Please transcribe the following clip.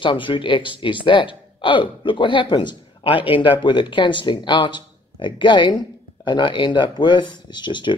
times root x is that. Oh, look what happens. I end up with it cancelling out again, and I end up with, let's just do it.